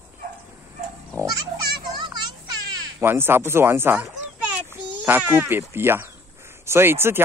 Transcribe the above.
哦，玩沙不是玩沙，他顾 baby 啊，所以这条。